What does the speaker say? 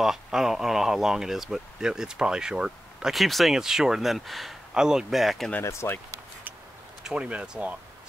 I don't know how long it is, but it's probably short. I keep saying it's short, and then I look back, and then it's like 20 minutes long.